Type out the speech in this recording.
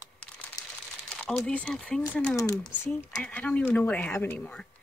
Oh, these have things in them. See, I don't even know what I have anymore.